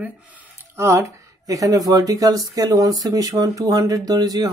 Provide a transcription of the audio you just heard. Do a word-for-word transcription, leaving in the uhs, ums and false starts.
আর এখানে vertical scale one semi সমান two hundred ধরেছি।